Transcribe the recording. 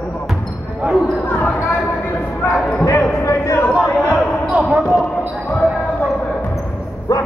Down, straight down. Come on, purple.